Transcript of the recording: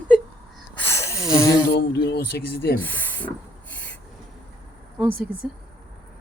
Senin doğum günü 18'i değil mi? 18'i.